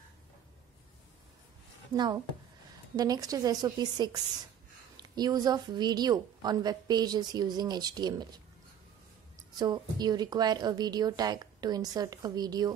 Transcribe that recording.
Now the next is SOP6, use of video on web pages using HTML. So you require a video tag to insert a video.